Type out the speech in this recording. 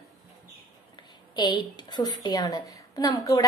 850 ആണ്. അപ്പൊ നമുക്കിവിടെ